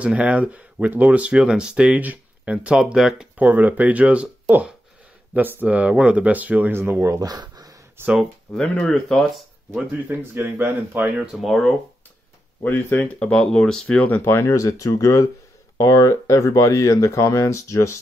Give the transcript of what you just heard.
In hand with Lotus Field and Stage and top deck Power of the Pages. Oh, that's one of the best feelings in the world. So let me know your thoughts. What do you think is getting banned in Pioneer tomorrow? What do you think about Lotus Field and Pioneer? Is it too good? Or everybody in the comments just